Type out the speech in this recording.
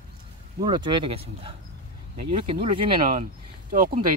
눌러줘야 되겠습니다. 네, 이렇게 눌러주면은 조금 더.